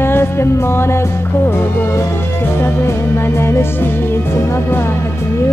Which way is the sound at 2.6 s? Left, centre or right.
Left.